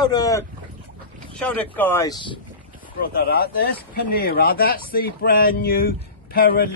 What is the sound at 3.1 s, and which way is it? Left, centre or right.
Speech, left.